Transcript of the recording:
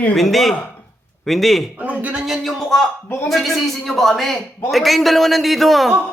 Windy! Windy! Anong ginanyan yung mukha? Sinisisi niyo ba kami? Eh kayong dalawa nandito ah.